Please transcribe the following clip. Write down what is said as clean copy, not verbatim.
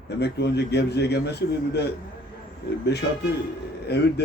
Emekli olunca Gebze'ye gelmesi ve bir de 5-6 evi.